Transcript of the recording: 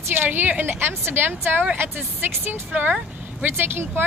We are here in the Amsterdam Tower at the 16th floor. We're taking part.